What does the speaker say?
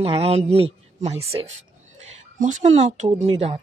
Around me, myself. My husband now told me that.